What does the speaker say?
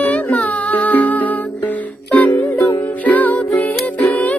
Mà bánh lùng rau thủy tế.